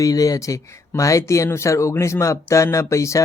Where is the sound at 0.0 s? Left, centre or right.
Left.